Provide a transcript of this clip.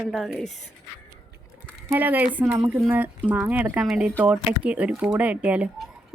Guys. Hello guys, നമുക്കിന്ന് മാങ്ങ എടുക്കാൻ വേണ്ടി തോട്ടയ്ക്ക് ഒരു കൂട കെട്ടിയാലോ.